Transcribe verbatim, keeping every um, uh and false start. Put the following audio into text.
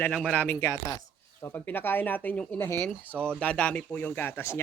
Ng maraming gatas. So pag pinakain natin yung inahin, so dadami po yung gatas niya.